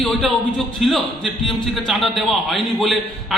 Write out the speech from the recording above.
ওইটা অভিযোগ ছিল যে টিএমসিকে চাঁদা দেওয়া হয়নি বলে।